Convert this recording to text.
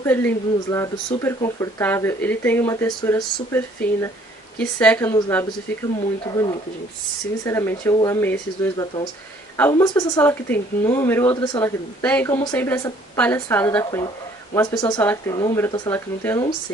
Super lindo nos lábios, super confortável. Ele tem uma textura super fina, que seca nos lábios e fica muito bonito, gente. Sinceramente, eu amei esses dois batons. Algumas pessoas falam que tem número, outras falam que não tem. Como sempre, essa palhaçada da Queen. Umas pessoas falam que tem número, outras falam que não tem, eu não sei.